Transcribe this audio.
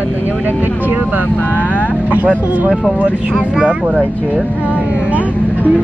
Sepatunya udah kecil, Baba. But it's my favorite shoes lah for Rachel.